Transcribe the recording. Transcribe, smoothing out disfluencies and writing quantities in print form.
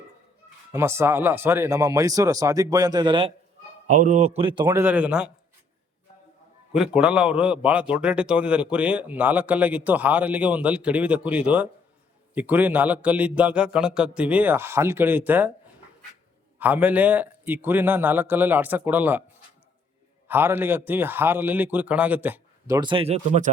ನಮ್ಮ ಅಲ್ಲ, ಸಾರಿ, ನಮ್ಮ ಮೈಸೂರು ಸಾದಿಕ್ ಬಾಯ್ ಅಂತ ಇದ್ದಾರೆ. ಅವರು ಕುರಿ ತಗೊಂಡಿದ್ದಾರೆ. ಇದನ್ನ ಕುರಿ ಕೊಡಲ್ಲ ಅವರು, ಭಾಳ ದೊಡ್ಡ ರೇಟಿಗೆ ತಗೊಂಡಿದ್ದಾರೆ. ಕುರಿ ನಾಲ್ಕಲ್ಲಾಗಿತ್ತು, ಆರಲ್ಲಿಗೆ ಒಂದು ಅಲ್ಲಿ ಕೆಡವಿದೆ ಕುರಿ ಇದು. ಈ ಕುರಿ ನಾಲ್ಕಲ್ಲಿ ಇದ್ದಾಗ ಕಣಕ್ಕಾಕ್ತಿವಿ, ಹಲ್ಲು ಕೆಳೆಯುತ್ತೆ. ಆಮೇಲೆ ಈ ಕುರಿನ ನಾಲ್ಕಲ್ಲಲ್ಲಿ ಆಡ್ಸಕ್ ಕೊಡಲ್ಲ, ಆರಲ್ಲಿಗೆ ಹಾಕ್ತೀವಿ. ಆರಲ್ಲಿ ಕುರಿ ಕಣ ಆಗುತ್ತೆ. ದೊಡ್ಡ ಸೈಜು, ತುಂಬ ಚೆನ್ನಾಗಿ.